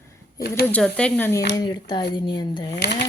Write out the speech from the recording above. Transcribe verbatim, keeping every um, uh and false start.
ಇದ್ರ ಜೊತೆಗೆ ನಾನು ಏನೇನು ಇಡ್ತಾ ಇದ್ದೀನಿ ಅಂದರೆ.